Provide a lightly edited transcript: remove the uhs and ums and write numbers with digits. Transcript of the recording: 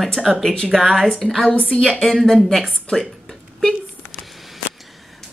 To update you guys, and I will see you in the next clip. Peace.